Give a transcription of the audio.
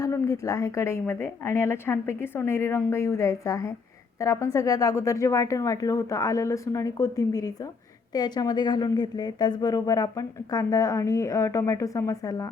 घालून घेतला आहे कढईमध्ये आणि याला छानपैकी सोनेरी रंग येऊ द्यायचा आहे. तर आपण सगळ्यात अगोदर जे वाटण वाटलं होतं आलं लसूण आणि कोथिंबिरीचं ते याच्यामध्ये घालून घेतले. त्याचबरोबर आपण कांदा आणि टोमॅटोचा मसाला.